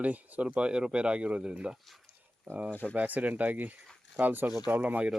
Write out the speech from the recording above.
ಸ್ವಲ್ಪ ಏರುಪೇರಾಗಿರೋದ್ರಿಂದ, ಸ್ವಲ್ಪ ಆಕ್ಸಿಡೆಂಟ್ ಆಗಿ ಕಾಲು ಸ್ವಲ್ಪ ಪ್ರಾಬ್ಲಮ್ ಆಗಿರೋ.